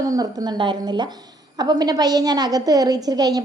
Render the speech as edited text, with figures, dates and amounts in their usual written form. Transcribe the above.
നിർത്തുന്നുണ്ടായിരുന്നില്ല. അപ്പം പിന്നെ പയ്യെ ഞാൻ അകത്ത് കയറി ഇച്ചിരി കഴിഞ്ഞ.